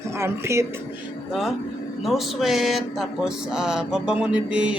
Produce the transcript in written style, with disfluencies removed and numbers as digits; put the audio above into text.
Armpit, no? No sweat, tapos pabango ni Bea.